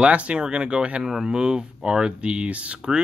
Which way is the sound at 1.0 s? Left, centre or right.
Centre.